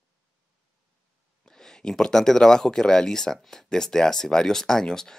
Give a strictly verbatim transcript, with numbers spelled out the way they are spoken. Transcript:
Importante trabajo que realiza desde hace varios años.